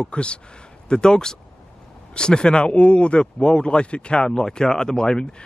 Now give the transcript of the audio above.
Because the dog's sniffing out all the wildlife it can, like at the moment.